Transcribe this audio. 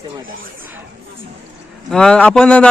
आपण.